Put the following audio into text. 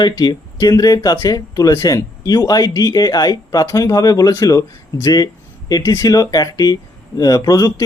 বিষয়টি কেন্দ্রের কাছে তুলেছেন। ইউআইডিএআই প্রাথমিকভাবে বলেছিল যে এটি ছিল একটি প্রযুক্তি।